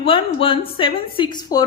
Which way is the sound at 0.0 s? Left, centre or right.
Left.